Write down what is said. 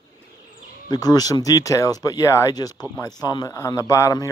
The gruesome details. But yeah, I just put my thumb on the bottom here.